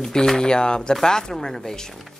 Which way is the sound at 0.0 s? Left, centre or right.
Centre.